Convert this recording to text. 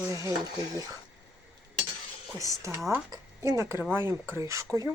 Легенько їх ось так. І накриваємо кришкою.